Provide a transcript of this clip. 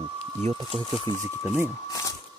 E outra coisa que eu fiz aqui também, ó.